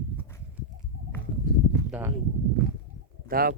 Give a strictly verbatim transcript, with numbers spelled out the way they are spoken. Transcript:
दहा दहा.